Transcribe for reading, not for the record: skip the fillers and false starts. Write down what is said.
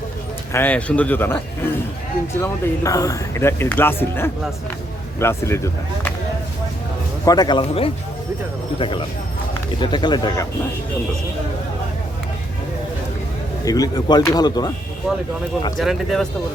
হ্যাঁ, সুন্দর জুতা না? কিনছিলাম তো ঈদ উপলক্ষে। এটা গ্লাস হিল না? গ্লাস। গ্লাস হিলের জুতা। কয়টা কালার হবে? দুইটা কালার। দুটা কালার। এটা একটা কালার, এটা কালার না? সুন্দর। এগুলি কোয়ালিটি ভালো তো না? কোয়ালিটি অনেক ভালো, গ্যারান্টি দিয়ে ব্যস্ত।